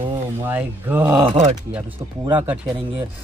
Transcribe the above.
Oh my God, अब इसको पूरा कट करेंगे।